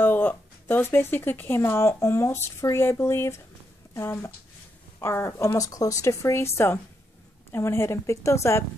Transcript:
So those basically came out almost free, I believe, are almost close to free. So I went ahead and picked those up.